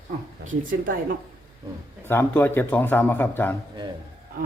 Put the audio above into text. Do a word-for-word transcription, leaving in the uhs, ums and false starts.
อ้าวขีดเส้นใต้เนาะ อืม สามตัวเจ็ดสองสามมาครับอาจารย์ เออ